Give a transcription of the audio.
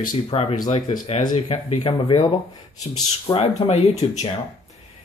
See properties like this as they become available. Subscribe to my YouTube channel.